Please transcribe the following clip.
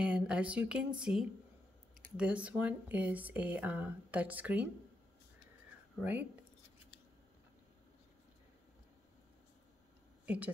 And as you can see, this one is a touch screen, right? It just